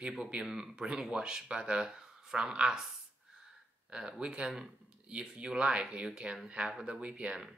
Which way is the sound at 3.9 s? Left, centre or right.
Centre.